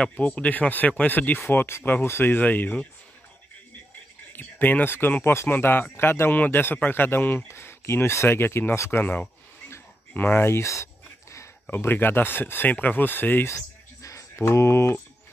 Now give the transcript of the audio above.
A pouco deixo uma sequência de fotos para vocês aí, viu? Que penas que eu não posso mandar cada uma dessa para cada um que nos segue aqui no nosso canal. Mas obrigado sempre a vocês por.